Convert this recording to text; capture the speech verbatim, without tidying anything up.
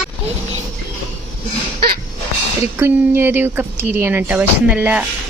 ഒരു കുഞ്ഞൊരു കഫ്റ്റീരിയാണ് കേട്ടോ. പക്ഷെ നല്ല.